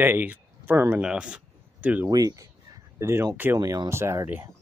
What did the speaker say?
Stay firm enough through the week that they don't kill me on a Saturday.